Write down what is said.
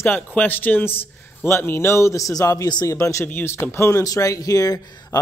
Got questions, let me know. This is obviously a bunch of used components right here.